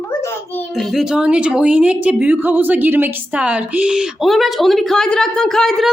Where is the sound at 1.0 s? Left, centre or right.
Centre; by 3.2 s right.